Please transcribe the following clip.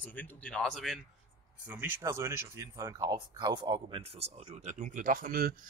Wind um die Nase wehen. Für mich persönlich auf jeden Fall ein Kaufargument fürs Auto. Der dunkle Dachhimmel,